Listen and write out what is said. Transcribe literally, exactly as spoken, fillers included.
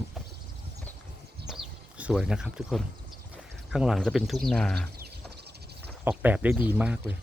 สวยนะครับทุกคน ข้างหลังจะเป็นทุ่งนา ออกแบบได้ดีมากเลย